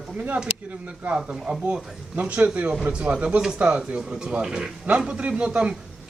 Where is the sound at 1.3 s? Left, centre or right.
Centre.